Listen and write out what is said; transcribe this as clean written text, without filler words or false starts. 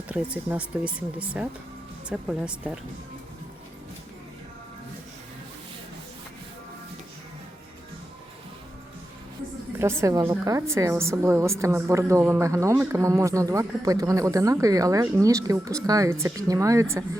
30 на 180, це поліестер. Красива локація, особливо з тими бордовими гномиками. Можна два купити. Вони одинакові, але ніжки опускаються, піднімаються.